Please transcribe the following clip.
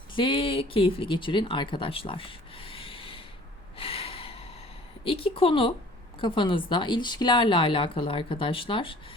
Keyifli geçirin arkadaşlar. İki konu kafanızda ilişkilerle alakalı arkadaşlar.